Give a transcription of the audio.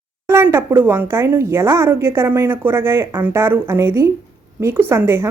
అలాంటప్పుడు వంకాయను ఎలా ఆరోగ్యకరమైన కూరగాయ అంటారు అనేది మీకు సందేహం.